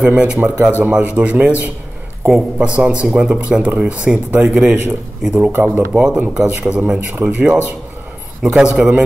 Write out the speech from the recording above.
Previamente marcados há mais de 2 meses, com ocupação de 50% do recinto da igreja e do local da boda, no caso dos casamentos religiosos. No caso dos casamentos